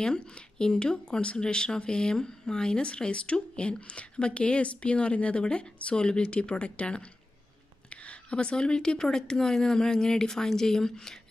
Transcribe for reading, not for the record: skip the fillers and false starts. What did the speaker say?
M into concentration of AM minus raise to n. അപ്പോൾ KSP എന്ന് പറയുന്നത് ഇവിടെ സോലുബിലിറ്റി പ്രോഡക്റ്റാണ്. അപ്പോൾ സോലുബിലിറ്റി പ്രോഡക്റ്റ് എന്ന് പറയുന്നത് നമ്മൾ എങ്ങനെ ഡിഫൈൻ ചെയ്യും?